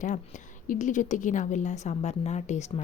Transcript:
ಇಡ್ಲಿ ಜೊತೆಗೆ ನಾವೆಲ್ಲ ಸಾಂಬಾರನ್ನ ಟೇಸ್ಟ್.